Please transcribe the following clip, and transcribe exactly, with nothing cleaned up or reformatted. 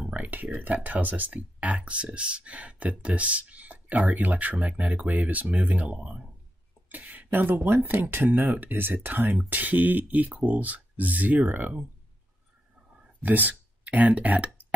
Right here. That tells us the axis that this our electromagnetic wave is moving along. Now, the one thing to note is at time t equals zero, this and at